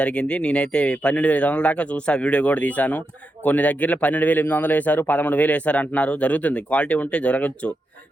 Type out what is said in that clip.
జరిగింది. నేనైతే 12,500 దాకా చూసా, వీడియో కూడా తీశాను. కొన్ని దగ్గరలో 12,800 వేశారు, 13,000 వేశారు అంటున్నారు. జరుగుతుంది, క్వాలిటీ ఉంటే జరగచ్చు.